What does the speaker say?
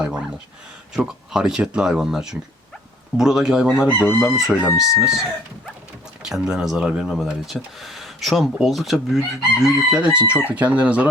Hayvanlar. Çok hareketli hayvanlar çünkü. Buradaki hayvanları bölmemi söylemişsiniz. Kendilerine zarar vermemeleri için. Şu an oldukça büyüdükleri için çok da kendilerine zarar